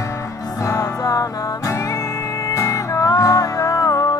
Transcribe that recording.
さざ波のよう。